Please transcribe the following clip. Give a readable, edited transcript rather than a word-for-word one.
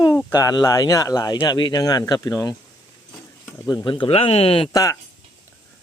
การหลายเนี่ยหลายเนี่ยวิยงานครับพี่น้อง เบิ่งเพิ่นกำลังตะ